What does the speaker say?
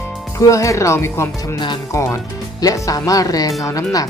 เพื่อให้เรามีความชำนาญก่อน และสามารถแรงเงาน้ำหนัก